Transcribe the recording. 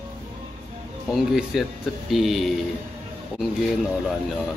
홍게 세트 B, 홍게 넣으라면.